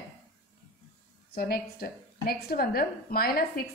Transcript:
So next வந்து -6.